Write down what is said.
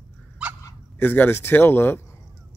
It's got his tail up.